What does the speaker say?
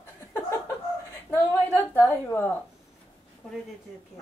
何枚だった今。これで19。